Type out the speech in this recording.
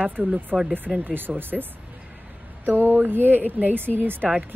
Have to look for different resources. तो ये एक नई सीरीज़ स्टार्ट की।